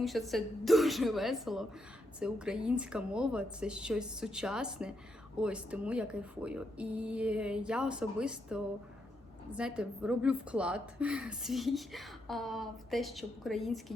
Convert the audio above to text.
Що це дуже весело, це українська мова, це щось сучасне. Ось тому я кайфую. І я особисто, знаєте, роблю вклад свій в те, щоб український.